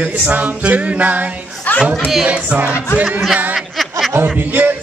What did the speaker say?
Get some tonight. Hope you get some tonight. Hope you get.